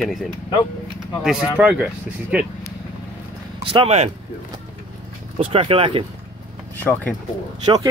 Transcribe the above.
Anything? Nope. Not This is progress. This is good. Stuntman, what's crack-a-lacking? Shocking. Shocking?